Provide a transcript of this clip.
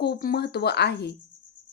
खूप महत्त्व आहे.